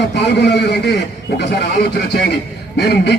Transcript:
పాల్గొనలేదంటే ఒకసారి ఆలోచన చేయండి. నేను.